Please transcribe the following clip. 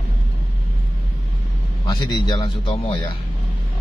Masih di Jalan Sutomo ya.